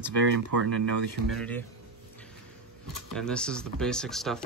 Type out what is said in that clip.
It's very important to know the humidity. And this is the basic stuff.